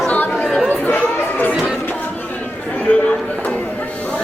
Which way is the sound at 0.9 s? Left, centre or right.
Left.